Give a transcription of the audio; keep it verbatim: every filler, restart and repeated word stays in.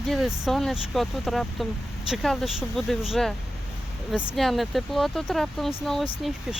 Діли сонечко, а тут раптом чекали, що буде вже весняне тепло, а тут раптом знову сніг пішов.